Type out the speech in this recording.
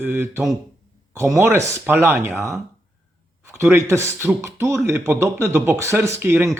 tą komorę spalania, w której te struktury podobne do bokserskiej.